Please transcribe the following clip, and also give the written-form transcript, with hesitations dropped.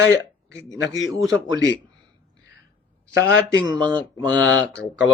Nakiusap uli sa ating mga.